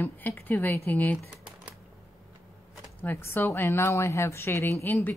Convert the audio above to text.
I'm activating it like so, and now I have shading in